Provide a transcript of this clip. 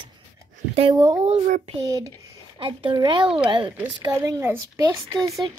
They were all repaired, and the railroad was going as best as it